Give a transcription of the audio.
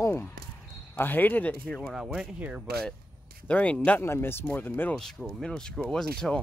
Home. I hated it here when I went here, but there ain't nothing I miss more than middle school. Middle school, it wasn't until